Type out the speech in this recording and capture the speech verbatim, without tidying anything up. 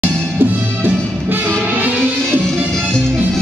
(no speech)